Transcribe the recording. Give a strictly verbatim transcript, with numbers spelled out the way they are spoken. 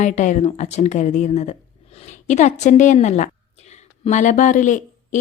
ആയിട്ടായിരുന്നു അച്ഛൻ കരുതിയിരുന്നത്. ഇത് അച്ഛന്റെ എന്നല്ല, മലബാറിലെ.